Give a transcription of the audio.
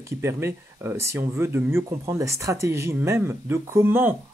Qui permet, si on veut, de mieux comprendre la stratégie même de comment